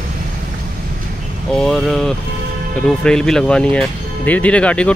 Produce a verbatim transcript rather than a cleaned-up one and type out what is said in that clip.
और roof rail भी लगवानी है। धीरे धीरे गाड़ी को।